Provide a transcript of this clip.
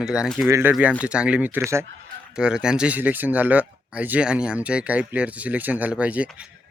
कारण की वेल्डर बी आमचे चांगले मित्रच आहे, तर त्यांचंही सिलेक्शन झालं पाहिजे आणि आमच्याही काही प्लेयरचं सिलेक्शन झालं पाहिजे.